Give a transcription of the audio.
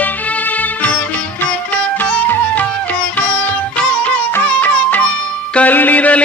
ಕಲ್ಲಿನಲ್ಲಿ.